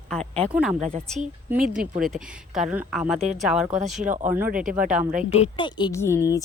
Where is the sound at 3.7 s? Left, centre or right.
Right.